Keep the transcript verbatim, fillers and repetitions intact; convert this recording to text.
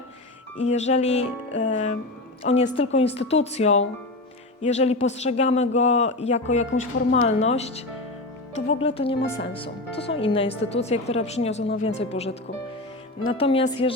I jeżeli y, on jest tylko instytucją, jeżeli postrzegamy go jako jakąś formalność, to w ogóle to nie ma sensu. To są inne instytucje, które przyniosą nam więcej pożytku. Natomiast jeżeli